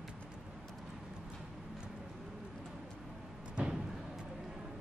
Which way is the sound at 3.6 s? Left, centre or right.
Right.